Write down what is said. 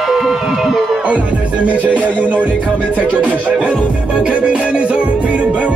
Hola, nice to meet you, yeah, you know they call me, take your bitch. And I'm about Kevin and his RP the barrel.